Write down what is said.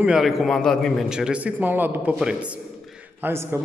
Nu mi-a recomandat nimeni Ceresit, m-am luat după preț. Am zis că